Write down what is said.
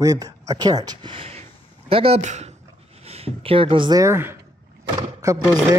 with a carrot. Back up. Carrot goes there. Cup goes there.